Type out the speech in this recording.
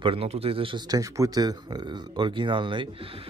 No tutaj też jest część płyty oryginalnej.